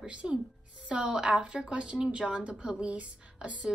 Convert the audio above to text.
Seen. So after questioning John, the police assumed